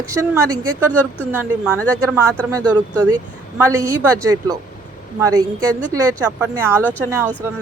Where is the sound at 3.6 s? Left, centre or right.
Centre.